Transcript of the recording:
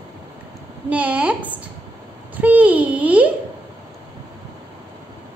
Next 3.